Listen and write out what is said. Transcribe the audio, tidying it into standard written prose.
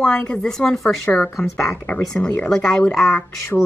One, because this one for sure comes back every single year. Like I would actually